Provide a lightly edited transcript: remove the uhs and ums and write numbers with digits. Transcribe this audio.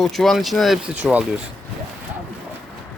O çuvalın içinden hepsi çuval diyorsun.